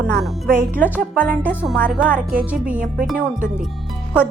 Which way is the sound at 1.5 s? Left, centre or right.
Centre.